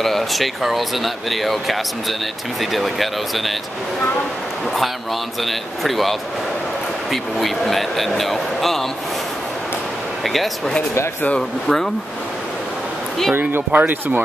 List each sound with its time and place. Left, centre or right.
0.0 s speech: centre
5.4 s speech: centre
10.2 s speech: centre
11.6 s speech: centre
13.3 s speech: right